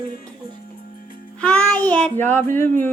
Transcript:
Hayır. Ya bilemiyorum.